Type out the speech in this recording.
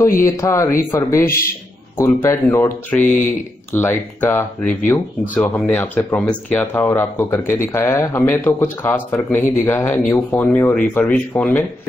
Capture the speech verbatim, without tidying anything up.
तो ये था refurbish Coolpad Note three Lite का रिव्यू जो हमने आपसे प्रॉमिस किया था और आपको करके दिखाया है। हमें तो कुछ खास फर्क नहीं दिखा है न्यू फ़ोन में और रिफर्बिश फ़ोन में।